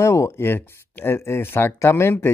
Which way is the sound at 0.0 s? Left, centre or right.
Left.